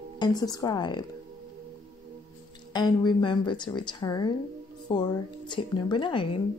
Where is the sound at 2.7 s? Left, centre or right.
Centre.